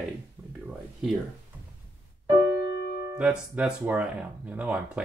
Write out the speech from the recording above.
Maybe right here. That's where I am. You know, I'm playing.